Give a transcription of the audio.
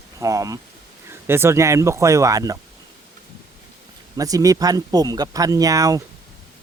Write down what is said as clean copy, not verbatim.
หอม แต่ส่วนใหญ่มันบ่ค่อยหวานดอก มันสิมีพันธุ์ปุ่มกับพันธุ์ยาว